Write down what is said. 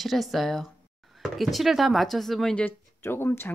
칠했어요. 이렇게 칠을 다 맞췄으면 이제 조금